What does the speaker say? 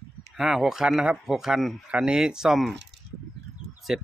5-6 คันนะครับ 6 คัน คันนี้ซ่อมเสร็จ